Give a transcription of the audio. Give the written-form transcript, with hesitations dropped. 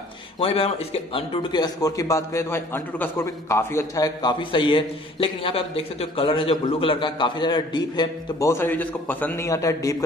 वहीं पे हम इसके अनटुटू के स्कोर की बात करें तो भाई अनटुटू का स्कोर भी काफी अच्छा है, काफी सही है। लेकिन यहाँ पे आप देख सकते हो कलर है जो ब्लू कलर का काफी ज्यादा डीप है, तो बहुत सारे यूजर्स को पसंद नहीं आता है डीप।